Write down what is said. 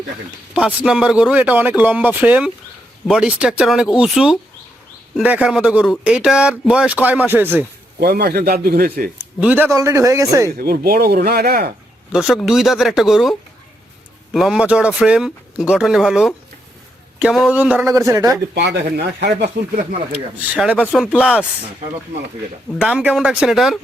দেখেন। 5 নাম্বার গরু, এটা অনেক লম্বা frame, body structure অনেক উঁচু, দেখার মতো গরু। এইটার বয়স কয় মাস হয়েছে? কয় মাস না, দাঁত দুখান হয়েছে। দুই দাঁত অলরেডি হয়ে গেছে। গরু বড় গরু না এটা। দর্শক, দুই দাঁতের একটা গরু, লম্বা চওড়া ফ্রেম, গঠনে ভালো। কেমন ওজন ধারণা করছেন এটা? এই যে পা দেখেন না, 5.5 মণ প্লাস মাল আছে এখন। 5.5 মণ প্লাস। হ্যাঁ, 5.5 মণ মাল আছে এটা। দাম কেমন রাখছেন এটার?